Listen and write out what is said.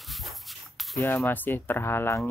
Dia masih terhalangi.